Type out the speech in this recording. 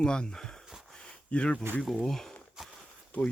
만 일을 벌이고 또.